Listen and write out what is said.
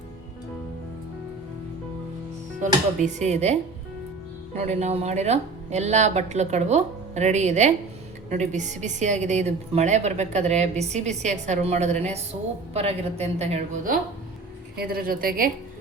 ಸ್ವಲ್ಪ ಬಿಸಿ ಇದೆ ನೋಡಿ. ನಾವು ಮಾಡಿರೋ ಎಲ್ಲ ಬಟ್ಲು ಕಡುಬು ರೆಡಿ ಇದೆ ನೋಡಿ. ಬಿಸಿ ಬಿಸಿಯಾಗಿದೆ ಇದು. ಮಳೆ ಬರಬೇಕಾದ್ರೆ ಬಿಸಿ ಬಿಸಿಯಾಗಿ ಸರ್ವ್ ಮಾಡಿದ್ರೇ ಸೂಪರಾಗಿರುತ್ತೆ ಅಂತ ಹೇಳ್ಬೋದು. ಇದರ ಜೊತೆಗೆ.